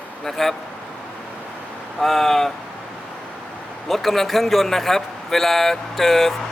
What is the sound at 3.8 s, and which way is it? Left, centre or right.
A man's voice, centre.